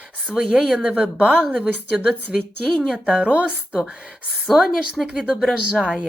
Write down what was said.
Своєю невибагливістю до цвітіння та росту соняшник відображає.